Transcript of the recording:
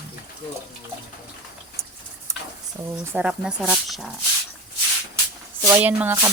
So, sarap na sarap siya. So, ayan mga.